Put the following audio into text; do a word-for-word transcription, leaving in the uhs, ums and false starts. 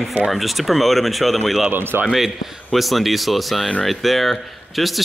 For them, just to promote them and show them we love them. So I made Whistlin' Diesel a sign right there, just to